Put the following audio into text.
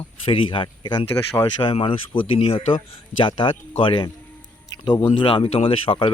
ফেরিঘাট। এখান থেকে শয়ে শয়ে মানুষ প্রতিনিয়ত যাতায়াত করে। তো বন্ধুরা, আমি তোমাদের সকাল।